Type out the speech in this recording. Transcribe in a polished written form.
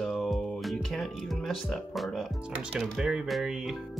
So you can't even mess that part up. So I'm just gonna very, very